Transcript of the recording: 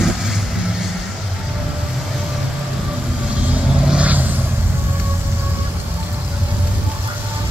(no speech)